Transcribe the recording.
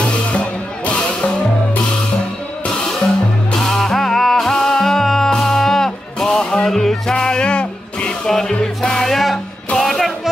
आहा आहा बहरू छाया पिपलु छाया।